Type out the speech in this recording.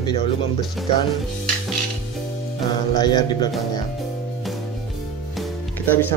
Lebih dahulu membersihkan layar di belakangnya. Kita bisa